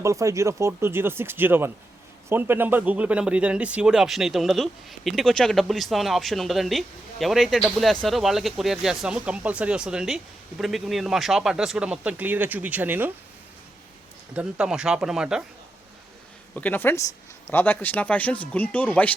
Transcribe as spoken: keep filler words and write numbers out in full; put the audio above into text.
Double five zero four two zero six zero one. PhonePe number, Google Pay number ఇదేనండి. COD option అయితే ఉండదు. ఇంటికి వచ్చాక డబ్బులు ఇస్తామనే ఆప్షన్ ఉండదండి. ఎవరైతే డబ్బులు వేస్తారో వాళ్ళకే కొరియర్ చేస్తాము, కంపల్సరీ వస్తుందండి. ఇప్పుడు మీకు నేను మా షాప్ అడ్రస్ కూడా మొత్తం క్లియర్గా చూపించాను నేను. ఇదంతా మా షాప్ అనమాట. ఓకేనా friends? Radhakrishna fashions, Guntur vice.